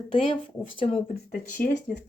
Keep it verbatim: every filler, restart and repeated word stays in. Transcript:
У всьому будете чесні.